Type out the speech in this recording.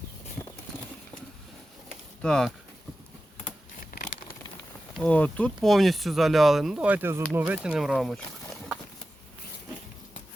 Так. О, тут повністю заляли. Ну, давайте з одну витягнемо рамочку.